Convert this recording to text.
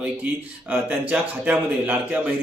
की त्यांच्या खात्यामध्ये लाडक्या बहिणी.